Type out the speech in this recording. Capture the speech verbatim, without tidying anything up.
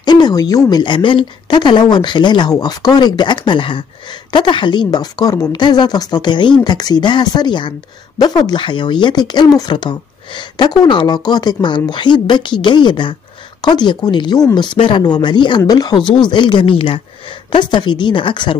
إنه يوم الأمل تتلون خلاله أفكارك بأكملها، تتحلين بأفكار ممتازة تستطيعين تجسيدها سريعا بفضل حيويتك المفرطة. تكون علاقاتك مع المحيط بك جيدة. قد يكون اليوم مثمرا ومليئا بالحظوظ الجميلة، تستفيدين أكثر.